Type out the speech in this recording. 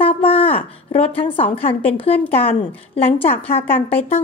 ราบว่ารถทั้งสองคันเป็นเพื่อนกัน หลังจากพากันไปตั้ง